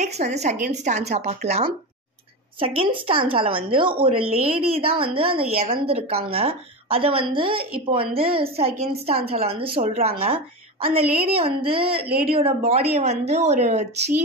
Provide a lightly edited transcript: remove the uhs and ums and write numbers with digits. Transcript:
Next வந்து second ஸ்டான்ஸாக பார்க்கலாம். Second ஸ்டான்ஸால் வந்து ஒரு லேடி தான் வந்து அந்த இறந்துருக்காங்க. அதை வந்து இப்போ வந்து செகண்ட் ஸ்டான்ஸால் வந்து சொல்கிறாங்க. அந்த லேடியை வந்து லேடியோட பாடியை வந்து ஒரு சீஃப்.